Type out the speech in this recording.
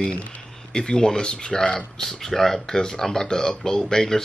If you want to subscribe, subscribe, because I'm about to upload bangers.